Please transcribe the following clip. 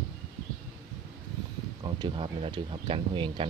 Còn trường hợp này là trường hợp cạnh huyền cạnh.